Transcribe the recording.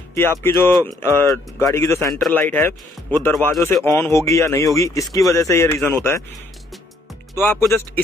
कि आपकी जो गाड़ी की जो सेंटर लाइट है वो दरवाजों से ऑन होगी या नहीं होगी, इसकी वजह से ये रीजन होता है। तो आपको जस्ट।